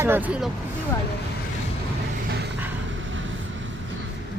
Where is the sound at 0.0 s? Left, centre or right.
Centre.